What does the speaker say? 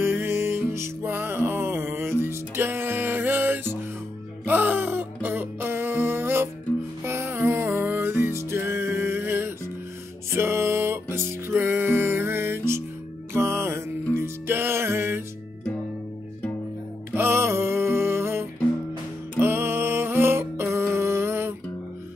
Why are these days? Oh, oh, oh, why are these days so strange? Find these days. Oh, oh, oh.